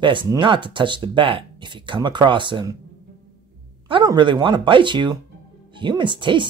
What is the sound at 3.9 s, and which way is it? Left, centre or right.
Speech, centre.